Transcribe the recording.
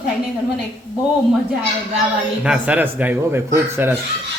થાય નહીં, મને બહુ મજા આવે ગાવાની. ના, સરસ ગાયું હો ભાઈ, ખૂબ સરસ.